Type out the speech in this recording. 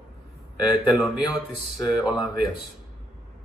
τελωνείο της Ολλανδίας.